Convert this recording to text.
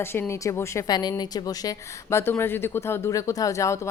বাতাসের নিচে বসে, ফ্যানের নিচে বসে, বা তোমরা যদি কোথাও দূরে কোথাও যাও।